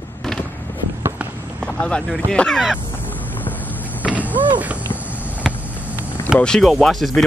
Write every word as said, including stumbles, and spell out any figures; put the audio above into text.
I was about to do it again. Bro, she gonna watch this video.